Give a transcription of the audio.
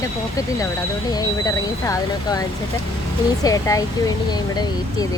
എന്റെ പോക്കറ്റിന്റെ അവിടെ. അതുകൊണ്ട് ഞാൻ ഇവിടെ ഇറങ്ങി സാധനമൊക്കെ വാങ്ങിച്ചിട്ട് ഇനി ചേട്ടായിക്ക് വേണ്ടി ഞാൻ ഇവിടെ വെയിറ്റ് ചെയ്ത്.